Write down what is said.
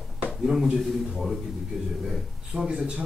이런 문제들이 더 어렵게 느껴져요. 왜? 수학에서 참.